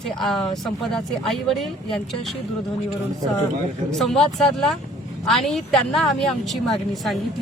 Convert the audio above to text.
संपदाचे आई वडील यांच्याशी दूरध्वनीवरून संवाद साधला आणि त्यांना आम्ही आमची मागणी सांगितली.